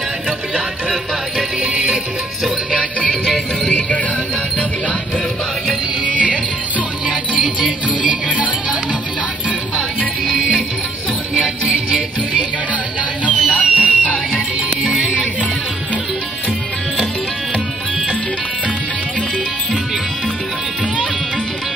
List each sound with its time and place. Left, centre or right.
1.6 s music: right
3.6 s music: left
7.1 s music: right
10.2 s music: centre
13.2 s music: left
14.8 s music: centre